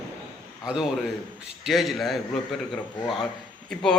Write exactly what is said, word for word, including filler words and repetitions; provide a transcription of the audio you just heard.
அதுவும் ஒரு ஸ்டேஜில் இவ்வளோ பேர் இருக்கிறப்போ, இப்போ.